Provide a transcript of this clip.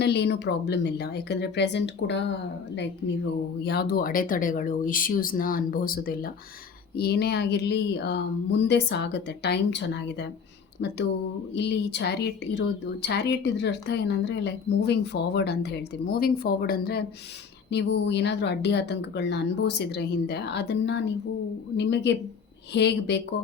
ಏನೂ ಪ್ರಾಬ್ಲಮ್ ಇಲ್ಲ, ಯಾಕಂದರೆ ಪ್ರೆಸೆಂಟ್ ಕೂಡ ಲೈಕ್ ನೀವು ಯಾವುದೂ ಅಡೆತಡೆಗಳು, ಇಶ್ಯೂಸ್ನ ಅನುಭವಿಸೋದಿಲ್ಲ. ಏನೇ ಆಗಿರಲಿ ಮುಂದೆ ಸಾಗುತ್ತೆ, ಟೈಮ್ ಚೆನ್ನಾಗಿದೆ. ಮತ್ತು ಇಲ್ಲಿ ಚಾರಿಯಟ್ ಇರೋದು, ಚಾರಿಯಟ್ ಇದ್ರ ಅರ್ಥ ಏನಂದರೆ like moving forward ಅಂತ ಹೇಳ್ತೀವಿ. ಮೂವಿಂಗ್ ಫಾರ್ವರ್ಡ್ ಅಂದರೆ ನೀವು ಏನಾದರೂ ಅಡ್ಡಿ ಆತಂಕಗಳನ್ನ ಅನುಭವಿಸಿದ್ರೆ ಹಿಂದೆ, ಅದನ್ನು ನೀವು ನಿಮಗೆ ಹೇಗೆ ಬೇಕೋ.